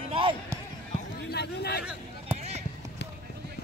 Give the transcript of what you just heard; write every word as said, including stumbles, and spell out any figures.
Đây.